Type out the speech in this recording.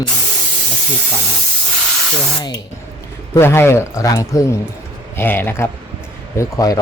มาฉีกก่อนนะ เพื่อให้รังผึ้งแห่นะครับ หรือคอย